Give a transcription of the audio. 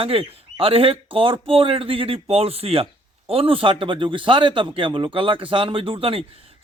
اور ایہہ کارپوریٹ دی جیہڑی پالیسی آ، اوہنوں سٹ وجو گی سارے طبقیاں ولوں، کلا کسان مزدور تاں نہیں۔